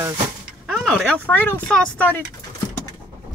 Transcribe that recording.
I don't know, the Alfredo sauce started.